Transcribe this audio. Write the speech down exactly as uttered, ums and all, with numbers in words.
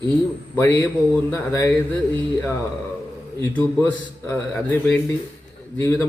ഈ വഴിയെ പോകുന്ന, അതായത് ഈ യൂട്യൂബേഴ്സ് അതിനു വേണ്ടി ജീവിതം.